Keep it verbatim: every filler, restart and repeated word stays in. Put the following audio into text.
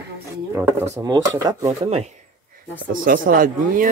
Pronto, nosso almoço já tá pronto, mãe. Nosso é só saladinha.